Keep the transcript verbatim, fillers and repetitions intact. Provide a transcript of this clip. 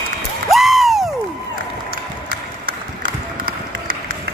Woo!